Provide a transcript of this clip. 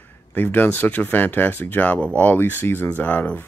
They've done such a fantastic job of all these seasons out of.